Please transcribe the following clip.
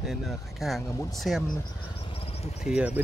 Nên là khách hàng muốn xem thì bên.